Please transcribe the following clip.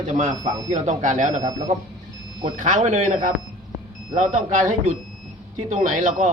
จะมาฝั่งที่เราต้องการแล้วนะครับ แล้วก็ กดค้างไว้เลยนะครับ เราต้องการให้หยุดที่ตรงไหนเราก็